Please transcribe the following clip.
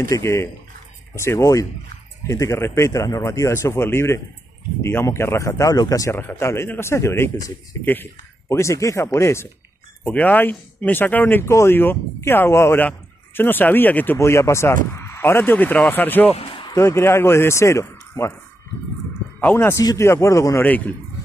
Gente que, no sé, Void, gente que respeta las normativas del software libre, digamos que a rajatabla o casi a rajatabla. Y otra cosa es que Oracle se queje. ¿Por qué se queja? Por eso. Porque, ay, me sacaron el código, ¿qué hago ahora? Yo no sabía que esto podía pasar. Ahora tengo que trabajar yo, tengo que crear algo desde cero. Bueno, aún así yo estoy de acuerdo con Oracle.